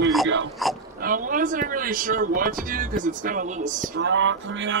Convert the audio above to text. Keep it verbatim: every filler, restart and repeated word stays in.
Way to go. I wasn't really sure what to do because it's got a little straw coming out.